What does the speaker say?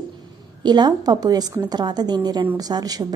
ఇలా పప్పు వేసుకున్న తర్వాత దీన్ని 2-3 సార్లు శుభ్రంగా